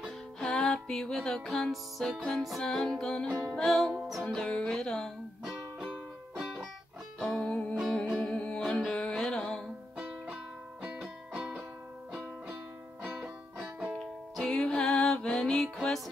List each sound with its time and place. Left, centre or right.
0.4 s music: centre
5.4 s music: centre
7.3 s music: centre
9.9 s music: centre
13.0 s music: right
13.9 s music: centre